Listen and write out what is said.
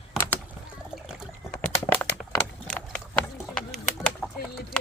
Bizim şimdi buzluktaki telli.